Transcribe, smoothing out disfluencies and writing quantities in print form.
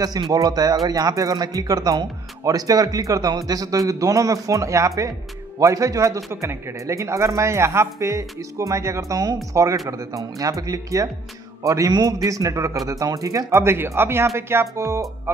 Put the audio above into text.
का सिंबल होता है, अगर यहाँ पे अगर मैं क्लिक करता हूँ और इस पर अगर क्लिक करता हूँ, जैसे तो दोनों में फ़ोन यहाँ पे वाईफाई जो है दोस्तों कनेक्टेड है। लेकिन अगर मैं यहाँ पे इसको मैं क्या करता हूँ, फॉरगेट कर देता हूँ, यहाँ पे क्लिक किया और remove this network कर देता हूँ, ठीक है। अब देखिए, अब यहाँ पे क्या आपको